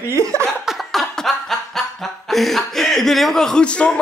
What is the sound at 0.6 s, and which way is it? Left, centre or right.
Chuckle, centre.